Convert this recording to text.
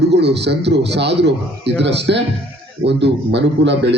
ಗುರುಗಳು, ಸಂತರು, ಸಾಧರು ಇದ್ರಷ್ಟೇ ಒಂದು ಮನುಕುಲ ಬೆಳೆ.